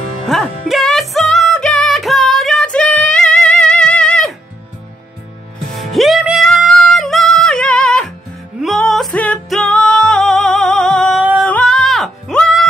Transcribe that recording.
안개 속에 가려진 희미한 너의 모습도.